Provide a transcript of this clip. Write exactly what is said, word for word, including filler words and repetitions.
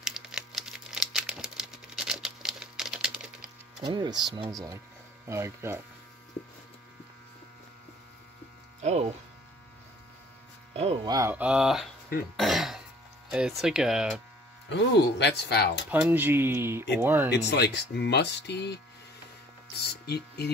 I wonder what it smells like. Oh, I got. Oh. Oh, wow. Uh, Hmm. it's like a Ooh, that's foul. Pungy It, orange. It's like musty. You,